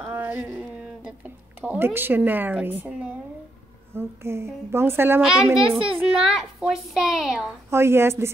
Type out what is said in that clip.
On the Victoria Dictionary. Dictionary. Okay. Bong salamat. And this is not for sale. Oh yes, this.